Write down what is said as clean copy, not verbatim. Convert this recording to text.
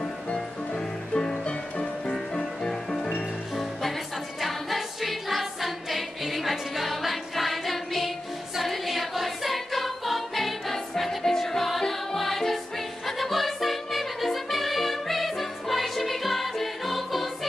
When I started down the street last Sunday, feeling mighty low and kind of mean, suddenly a voice said, "Go forth, neighbor, spread the picture on a wider screen." And the voice said, "Neighbor, there's a million reasons why you should be glad in all four seasons."